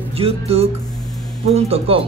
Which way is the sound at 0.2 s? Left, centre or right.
Right.